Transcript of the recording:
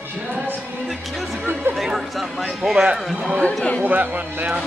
The kids were, they worked on my Pull that one down.